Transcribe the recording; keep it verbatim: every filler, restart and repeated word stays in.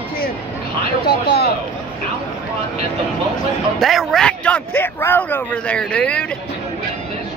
Kyle Busch, though, out front at the moment of They wrecked on pit road over there, dude.